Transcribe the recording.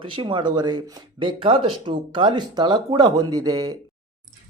ಕೃಷಿ ಮಾಡುವರೆ ಬೇಕಾದಷ್ಟು ಖಾಲಿ ಸ್ಥಳ ಕೂಡ ಹೊಂದಿದೆ.